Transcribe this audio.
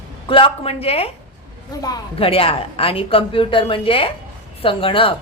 Clock म्हणजे घड्याळ. घड्याळ आणि कम्प्युटर म्हणजे संगणक.